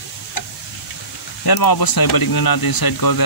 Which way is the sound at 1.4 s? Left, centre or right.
Left.